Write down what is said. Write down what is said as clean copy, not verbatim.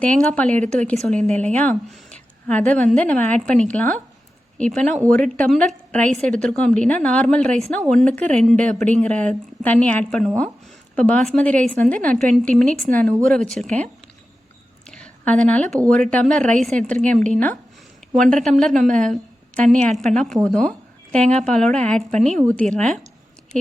தேங்காய் பால் எடுத்து வைக்க சொல்லியிருந்தேன் இல்லையா, அதை வந்து நம்ம ஆட் பண்ணிக்கலாம். இப்போ நான் ஒரு டம்ளர் ரைஸ் எடுத்திருக்கோம் அப்படின்னா நார்மல் ரைஸ்னால் 1க்கு 2 அப்படிங்கிற தண்ணி ஆட் பண்ணுவோம். இப்போ பாஸ்மதி ரைஸ் வந்து நான் 20 மினிட்ஸ் நான் ஊற வச்சுருக்கேன். அதனால் இப்போ ஒரு டம்ளர் ரைஸ் எடுத்திருக்கேன் அப்படின்னா 1.5 டம்ளர் நம்ம தண்ணி ஆட் பண்ணால் போதும். தேங்காய் பாலோடு ஆட் பண்ணி ஊற்றிடுறேன்.